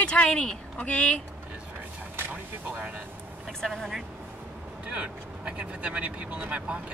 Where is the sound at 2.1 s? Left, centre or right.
Right.